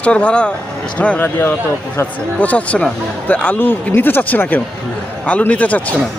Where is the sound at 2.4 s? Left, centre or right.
Left.